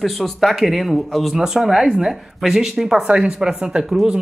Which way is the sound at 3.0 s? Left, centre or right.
Centre.